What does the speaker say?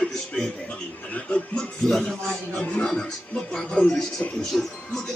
Pain, maging panatag, mag-Flanax. Ang Flanax, mababa ang risk sa puso.